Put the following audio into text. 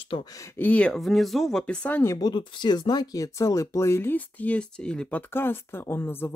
И внизу в описании будут все знаки, целый плейлист есть или подкаст, он называется.